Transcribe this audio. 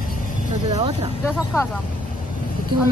Los de la otra. De esa casa.